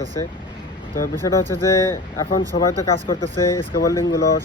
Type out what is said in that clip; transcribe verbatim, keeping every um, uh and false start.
আছে। তো বিষয়টা হচ্ছে যে এখন সবাই তো কাজ করতেছে, স্ক্যাফোল্ডিংগুলো।